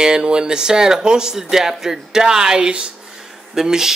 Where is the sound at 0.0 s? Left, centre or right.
Centre.